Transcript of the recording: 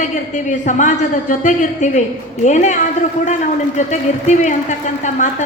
ಜೊತೆಗಿರ್ತೀವಿ, ಸಮಾಜದ ಜೊತೆಗಿರ್ತೀವಿ, ಏನೇ ಆದರೂ ಕೂಡ ನಾವು ನಿಮ್ಮ ಜೊತೆಗಿರ್ತೀವಿ ಅಂತಕ್ಕಂಥ ಮಾತನ್ನು.